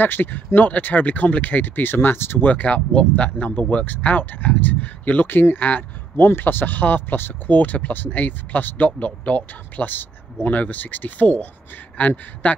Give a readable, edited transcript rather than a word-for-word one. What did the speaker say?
Actually not a terribly complicated piece of maths to work out what that number works out at. You're looking at 1 plus a half plus a quarter plus an eighth plus dot dot dot plus 1 over 64. And that